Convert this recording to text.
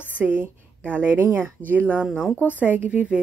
Você. Galerinha, Dilan não consegue viver.